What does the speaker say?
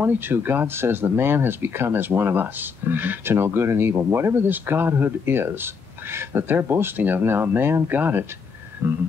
22, God says the man has become as one of us to know good and evil. Whatever this godhood is that they're boasting of now, man got it.